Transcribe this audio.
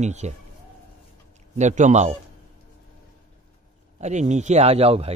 नीचे, लेटो आओ। अरे नीचे आ जाओ भाई।